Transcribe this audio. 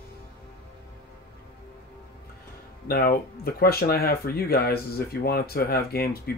Now, the question I have for you guys is if you wanted to have games be